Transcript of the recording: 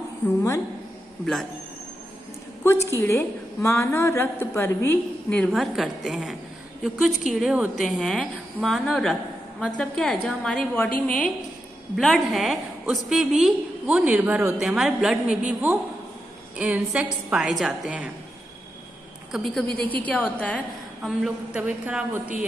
Human blood. कुछ कीड़े मानव रक्त पर भी निर्भर करते हैं। जो कुछ कीड़े होते हैं मानव रक्त मतलब क्या है, जो हमारी बॉडी में ब्लड है उस पर भी वो निर्भर होते हैं, हमारे ब्लड में भी वो इंसेक्ट्स पाए जाते हैं। कभी कभी देखिए क्या होता है, हम लोग तबीयत खराब होती है।